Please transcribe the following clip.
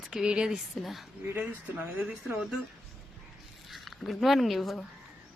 Video తీస్తున్నా. Video తీస్తున్నావు? ఎందుకు తీస్తున్నావు? వద్దు. Good morning.